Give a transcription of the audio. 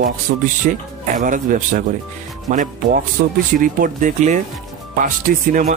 Box অফিসে average ব্যবসা করে। মানে box office report দেখলে 5টি সিনেমা।